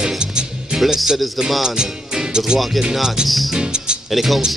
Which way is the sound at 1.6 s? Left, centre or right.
Centre.